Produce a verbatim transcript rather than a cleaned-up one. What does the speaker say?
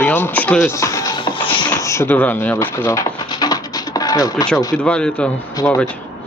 Прийом чутливість шедевральний, я би сказав. Я включав у підвалі, то ловить.